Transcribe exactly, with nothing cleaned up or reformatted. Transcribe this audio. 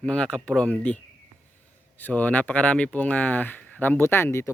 Mga kapromdi. So napakarami pong ah, rambutan dito.